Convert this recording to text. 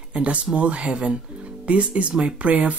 and a small heaven. This is my prayer.